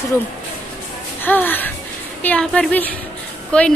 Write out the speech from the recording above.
Room. हाँ, यहाँ पर भी कोई।